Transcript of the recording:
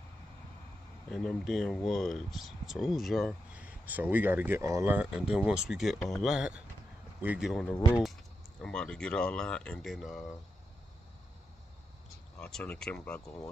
And them damn woods. Told y'all. So we got to get all that. And then once we get all that, we get on the road. I'm about to get all that, and then I'll turn the camera back on.